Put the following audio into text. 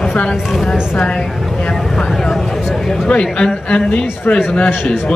Rallies with her, so yeah, quite a lot. Great, and these Frazer Nashes,